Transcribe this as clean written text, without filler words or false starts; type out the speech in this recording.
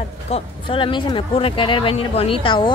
Solo a mí se me ocurre querer venir bonita hoy.